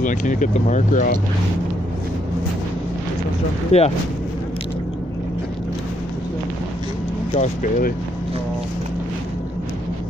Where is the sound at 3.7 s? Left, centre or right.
Left.